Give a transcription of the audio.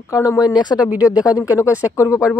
কাৰণে মই নেক্সট এটা ভিডিঅ'ত দেখাই দিম কেনেকৈ চেক কৰিব পাৰিব।